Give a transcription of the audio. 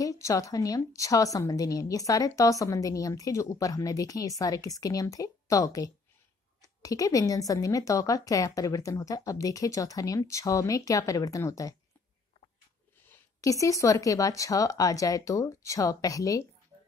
चौथा नियम छ संबंधी नियम। ये सारे त संबंधी नियम थे जो ऊपर हमने देखे, ये सारे किसके नियम थे? त के। ठीक है, व्यंजन संधि में त का क्या परिवर्तन होता है। अब देखिए चौथा नियम, छ में क्या परिवर्तन होता है। किसी स्वर के बाद छ आ जाए तो छ पहले।